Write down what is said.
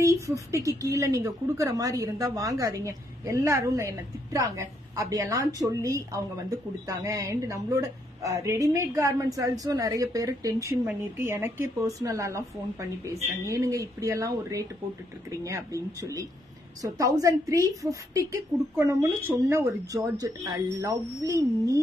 350க்கு கீழே நீங்க கொடுக்குற மாதிரி இருந்தா வாங்காதீங்க, எல்லாரும் என்ன திட்டுறாங்க அப்படியெல்லாம் சொல்லி அவங்க வந்து கொடுத்தாங்க. அண்ட் நம்மளோட readymade garments also நிறைய பேர் டென்ஷன் பண்ணிருக்கு. எனக்கே பர்சனலாலாம் ஃபோன் பண்ணி பேசுறாங்க, ஏனுங்க இப்படியெல்லாம் ஒரு ரேட்டு போட்டுட்டு இருக்கிறீங்க அப்படின்னு சொல்லி. ஸோ 1350க்கு கொடுக்கணும்னு சொன்ன ஒரு ஜார்ஜெட், லவ்லி.